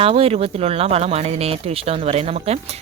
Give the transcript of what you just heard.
ദ്രാവക രൂപത്തിലുള്ള വളമാണ് ഇതിന് ഏറ്റവും ഇഷ്ടമെന്ന് പറയും. നമുക്ക്.